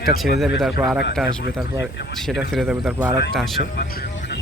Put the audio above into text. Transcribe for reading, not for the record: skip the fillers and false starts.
একটা ছেড়ে যাবে, তারপর আর একটা আসবে, তারপর সেটা ছেড়ে যাবে, তারপর আর একটা আসে।